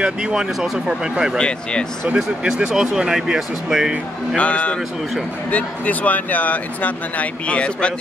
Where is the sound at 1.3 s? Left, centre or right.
Centre.